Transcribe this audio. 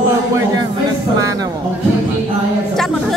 ពេកហ្នឹងនឹកស្មានណាបង ច័ន្ទមន។